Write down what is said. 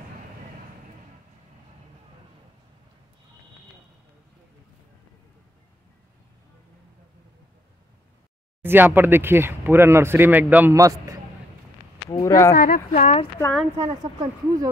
यहाँ पर देखिए पूरा नर्सरी में एकदम मस्त पूरा सारा फ्लावर्स प्लांट्स है ना, सब कंफ्यूज हो।